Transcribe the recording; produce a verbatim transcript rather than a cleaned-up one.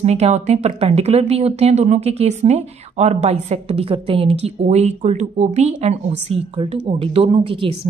में क्या होते हैं, परपेंडिकुलर भी होते हैं दोनों के केस में और बाइसेक्ट भी करते हैं, यानी कि O A equal to O B and O C equal to O D दोनों के केस।